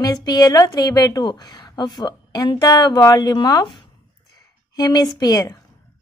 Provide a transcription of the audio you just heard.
హెమిస్పియర్లో 3/2 of ఎంత volume of hemisphere.